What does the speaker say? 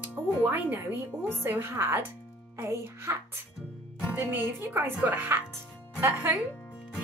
Oh, I know, he also had a hat, didn't he? Have you guys got a hat at home?